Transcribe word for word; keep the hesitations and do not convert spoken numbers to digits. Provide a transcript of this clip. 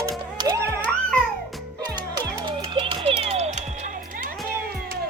Thank you. Thank you. I love you.